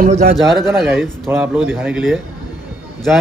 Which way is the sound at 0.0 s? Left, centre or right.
Right.